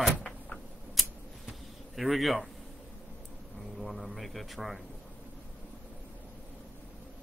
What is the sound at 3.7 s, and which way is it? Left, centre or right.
Speech, centre.